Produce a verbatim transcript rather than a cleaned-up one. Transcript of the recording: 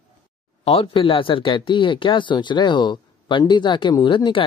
और फिर लासर कहती है, क्या सोच रहे हो, पंडित आके मुहूर्त निकाल।